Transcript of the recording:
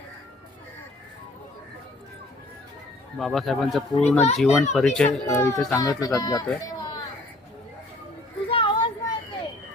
बाबासाहेबांचा पूर्ण जीवन परिचय इथे सांगितलं जातोय. तुझा आवाज नाही.